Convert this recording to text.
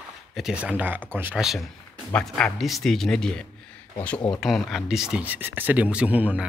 It is under construction, but at this stage ne deɛ, ɔso ɔtɔn at this stage sɛdeɛ mo si hu no na.